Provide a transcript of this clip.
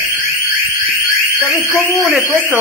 Siamo in comune, questo.